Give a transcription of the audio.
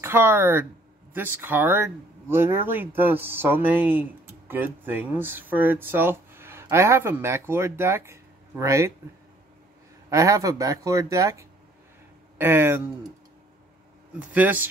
Card literally does so many good things for itself. I have a Meklord deck, right? I have a Meklord deck, and this